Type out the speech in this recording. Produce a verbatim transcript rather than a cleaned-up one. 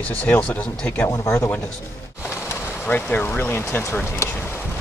This hail so it doesn't take out one of our other windows. Right there, really intense rotation.